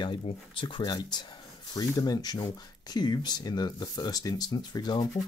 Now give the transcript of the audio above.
Able to create three-dimensional cubes in the first instance, for example.